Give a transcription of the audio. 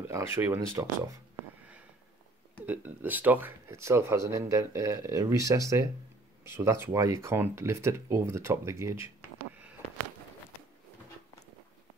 I'll show you when the stock's off. The stock itself has an indent, a recess there, so that's why you can't lift it over the top of the gauge.